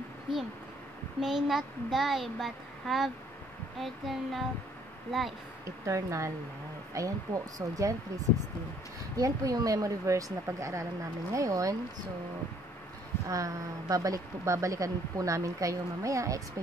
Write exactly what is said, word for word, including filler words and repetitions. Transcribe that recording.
Him may not die but have eternal life. Eternal life. Ayan po. So, John three sixteen. Yan po yung memory verse na pag-aaralan namin ngayon. So, uh, babalik po, babalikan po namin kayo mamaya. Explain.